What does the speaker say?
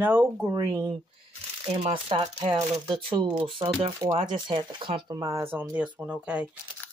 No green in my stockpile of the tulle, so therefore I just had to compromise on this one, okay?